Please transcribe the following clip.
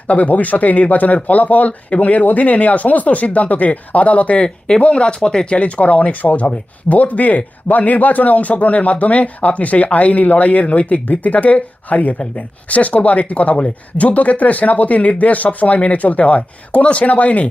তবে ভবিষ্যতে এই নির্বাচনের ফলাফল এবং এর অধীনে নেওয়া সমস্ত সিদ্ধান্তকে আদালতে এবং রাজপথে চ্যালেঞ্জ করা অনেক সহজ হবে। ভোট দিয়ে বা নির্বাচনে অংশগ্রহণের মাধ্যমে আপনি সেই আইনি লড়াইয়ের নৈতিক ভিত্তিটাকে হারিয়ে ফেলবেন। শেষ করবো আর একটি কথা বলে, যুদ্ধক্ষেত্রে সেনাপতির নির্দেশ সবসময় মেনে চলতে হয়। কোনো সেনাবাহিনী।